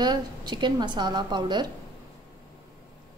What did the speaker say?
Chicken masala powder.